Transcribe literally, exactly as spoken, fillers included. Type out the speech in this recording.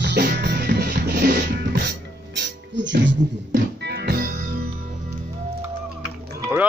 Кончились буквы.